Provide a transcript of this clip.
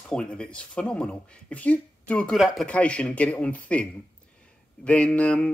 Point of it is phenomenal. If you do a good application and get it on thin, then